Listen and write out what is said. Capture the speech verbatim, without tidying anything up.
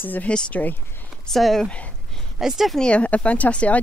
Of history. So it's definitely a, a fantastic. I